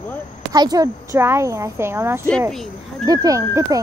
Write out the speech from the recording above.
What? Hydro drying, I think. I'm not sure. Dipping. Dipping.